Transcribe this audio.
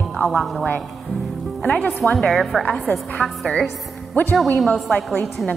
Along the way. And I just wonder, for us as pastors, which are we most likely to